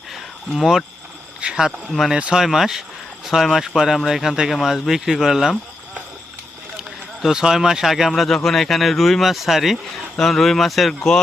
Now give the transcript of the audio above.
মোট 7 মানে 6 মাস, 6 মাস পরে আমরা এখান থেকে মাছ বিক্রি করলাম। তো 6 মাস আগে আমরা যখন এখানে রুই মাছ ছাড়ি, তখন রুই মাছের গড়।